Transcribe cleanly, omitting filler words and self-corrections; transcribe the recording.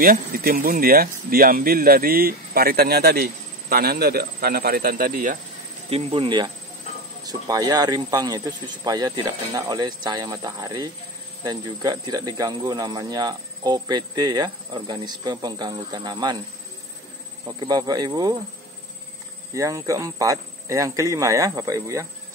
Ya, ditimbun dia, diambil dari paritannya tadi, tanah dari tanah paritan tadi ya, timbun dia supaya rimpangnya itu supaya tidak kena oleh cahaya matahari dan juga tidak diganggu namanya OPT ya, organisme pengganggu tanaman. Oke Bapak Ibu, yang keempat, yang kelima ya Bapak Ibu ya.